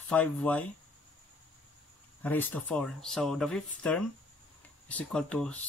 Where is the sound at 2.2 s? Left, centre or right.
Centre.